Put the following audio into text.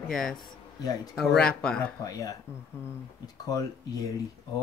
Yes. Yeah, it's a wrapper. Wrapper, yeah. It's called yeri.